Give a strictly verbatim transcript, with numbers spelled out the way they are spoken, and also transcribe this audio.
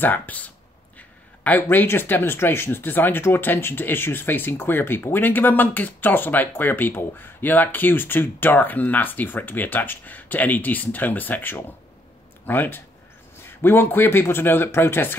Zaps. Outrageous demonstrations designed to draw attention to issues facing queer people. We don't give a monkey's toss about queer people. You know, that Q's too dark and nasty for it to be attached to any decent homosexual. Right? We want queer people to know that protests